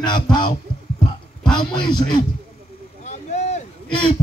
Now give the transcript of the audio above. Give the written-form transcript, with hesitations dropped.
Na pa mwisho ipo. Ipo.